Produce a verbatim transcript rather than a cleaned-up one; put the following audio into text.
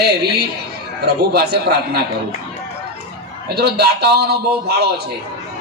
એવી પ્રભુ પાસે પ્રાર્થના કરું છું. મિત્રો, દાતાઓનો બહુ ફાળો છે.